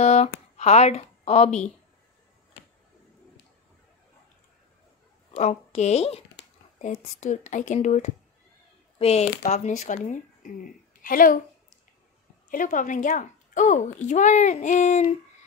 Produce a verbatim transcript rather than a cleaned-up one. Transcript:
Hard obby. Okay, let's do it. I can do it. Wait, Pavna is calling me. Mm. Hello. Hello, Pavna. Yeah. Oh, you are in.